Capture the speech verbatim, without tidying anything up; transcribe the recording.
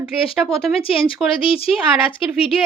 ড্রেসটা প্রথমে চেঞ্জ করে দিয়েছি। আর আজকের ভিডিও।